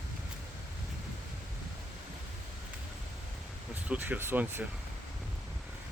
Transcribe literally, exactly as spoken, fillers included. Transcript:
Ось тут херсонці.